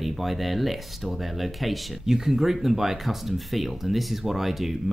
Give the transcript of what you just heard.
By their list or their location. You can group them by a custom field, and this is what I do.